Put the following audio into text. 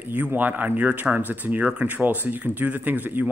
You want on your terms. It's in your control, so you can do the things that you